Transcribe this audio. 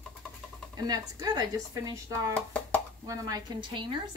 And that's good. I just finished off one of my containers.